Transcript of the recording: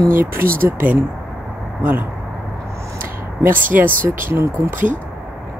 N'y ait plus de peine. Voilà. Merci à ceux qui l'ont compris.